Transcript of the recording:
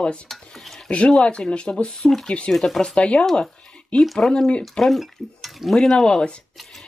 Желательно, чтобы сутки все это простояло и промариновалось.